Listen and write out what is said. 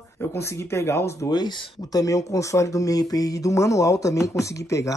Eu consegui pegar os dois. Também o console do Maple e do manual também consegui pegar.